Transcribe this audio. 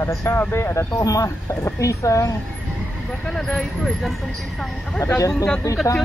Ada cabai, ada tomat, ada pisang. Bahkan ada itu ya, jantung pisang. Apa, Ada jantung jagung-jagung kecil.